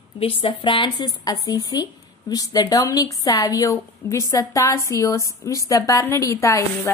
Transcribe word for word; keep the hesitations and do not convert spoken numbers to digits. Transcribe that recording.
വിശുദ്ധ Francis Assisi, വിശുദ്ധ Dominic Savio, വിശുദ്ധ താസിയോസ്, വിശുദ്ധ ബർണഡീത്ത എന്നിവർ.